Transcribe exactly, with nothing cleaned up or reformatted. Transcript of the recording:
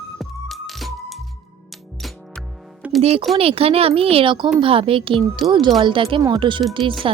দেখুন, এখানে আমি এরকমভাবে কিন্তু জলটাকে মটরশুঁটির সাথে।